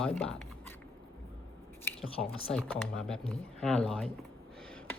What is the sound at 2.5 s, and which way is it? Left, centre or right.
Speech, centre.